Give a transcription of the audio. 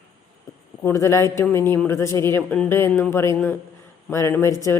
കൂടുതലായിട്ടും ഇനി മൃതശരീരം ഉണ്ട് എന്നും പറയുന്നു. മരിച്ചവർ.